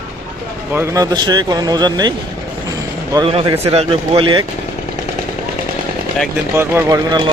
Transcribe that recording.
বরগুনার উদ্দেশ্যে কোনো নৌযান নেই। বরগুনা থেকে ছেড়ে আসবে পূবালী 1। একদিন পর পর বরগুনার।